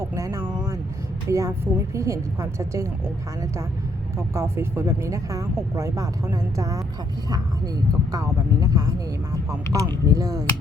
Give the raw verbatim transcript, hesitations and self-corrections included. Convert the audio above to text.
กแน่นอน พยายามซูมให้พี่เห็นถึงความชัดเจนขององค์พระนะจ๊ะเก่าๆสวยๆแบบนี้นะคะหกร้อยบาทเท่านั้นจ้าค่ะพี่ขานี่เก่าๆแบบนี้นะคะนี่มาพร้อมกล่องแบบนี้เลย